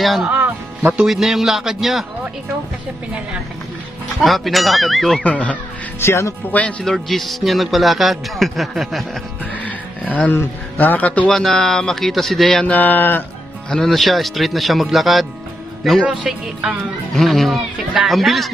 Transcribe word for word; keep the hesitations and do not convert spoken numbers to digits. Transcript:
Ayan. Oo. Matuwid na yung lakad niya. Oo, ikaw kasi pinalakad mo. Ah, pinalakad ko. Si ano po kaya, si Lord Jesus niya nagpalakad. Ayan. Nakakatuwa na makita si Dayan na ano na siya, straight na siya maglakad. Pero sige, ang Mm-mm. ano, si Gala. Ang bilis.